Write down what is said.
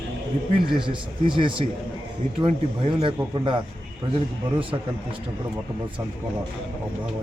Repeal చేసేసి తీసేసి ఎటువంటి భయం లేకోకుండా ప్రజలకు భరోసా కల్పించడం కూడా మొట్టమొదటి సంతకంలో ఒక భాగం.